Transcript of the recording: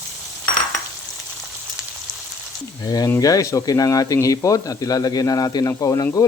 Ayan guys, okay na ang ating hipon at ilalagay na natin ang paunang gulay.